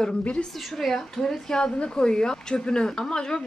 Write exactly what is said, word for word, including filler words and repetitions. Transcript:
Birisi şuraya tuvalet kağıdını koyuyor, çöpünü. Ama acaba